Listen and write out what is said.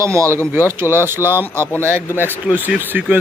আসসালামু আলাইকুম ভিউয়ার্স, চলে আসলাম আপনার একদম এক্সক্লুসিভ সিকোয়েন্স।